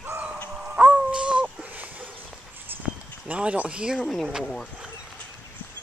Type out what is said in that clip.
Oh! Now I don't hear him anymore.